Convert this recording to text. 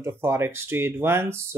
To Forex Trade One.